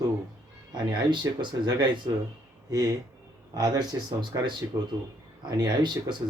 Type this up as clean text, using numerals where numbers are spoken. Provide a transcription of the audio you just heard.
आणि आयुष्य कसं जगायचं हे आदर्श संस्कारच शिकवतो आणि आयुष्य कसं.